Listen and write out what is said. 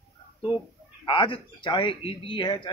तो आज चाहे ईडी है, चाहे।